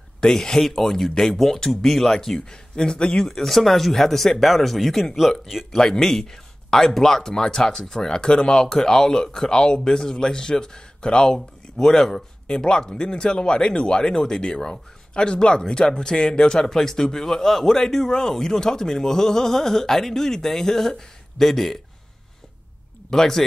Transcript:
They hate on you. They want to be like you. And sometimes you have to set boundaries where you can look, like me, I blocked my toxic friend. I cut them all, cut all business relationships, cut all whatever, and blocked them. Didn't tell them why. They knew why. They knew what they did wrong. I just blocked them. He tried to pretend. They'll try to play stupid. Like, what did I do wrong? You don't talk to me anymore. I didn't do anything. They did. But like I said,